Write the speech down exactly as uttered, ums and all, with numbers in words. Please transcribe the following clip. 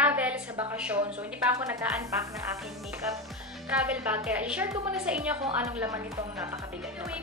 Travel sa bakasyon. So, hindi pa ako nag-unpack ng aking makeup travel bag. Kaya, i-share ko muna sa inyo kung anong laman nitong napakabigat na.